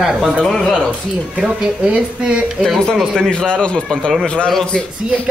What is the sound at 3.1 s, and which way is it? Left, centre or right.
Speech, left.